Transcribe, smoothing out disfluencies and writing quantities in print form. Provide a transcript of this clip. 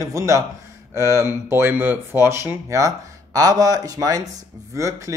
Wunderbäume forschen, ja. Aber ich mein's wirklich.